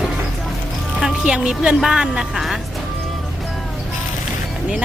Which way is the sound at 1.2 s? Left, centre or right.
Centre.